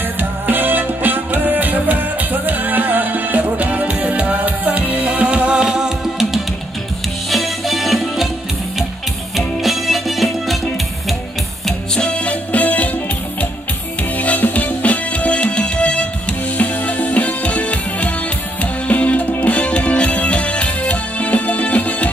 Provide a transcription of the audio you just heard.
ตาฝากเพลงแฟนเถอะนะกรุณาเมตตาสักครั้ง